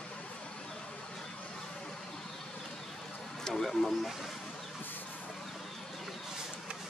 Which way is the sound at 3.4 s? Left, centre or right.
Centre.